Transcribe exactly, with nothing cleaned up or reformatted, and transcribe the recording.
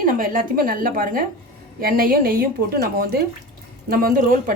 நம்ம எல்லாத்தையுமே நல்லா பாருங்கள், எண்ணெயும் நெய்யும் போட்டு நம்ம வந்து நம்ம வந்து ரோல் பண்ணி.